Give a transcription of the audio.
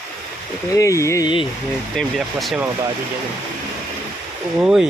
Hey, hey, hey. Ito yung binaklas niya mga buddy dyan. Eh. Uy.